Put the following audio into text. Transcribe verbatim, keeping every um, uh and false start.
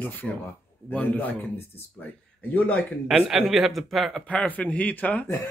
Wonderful. Together, and Wonderful. They're liking this display. And you're liking this And, and we have the par- a paraffin heater.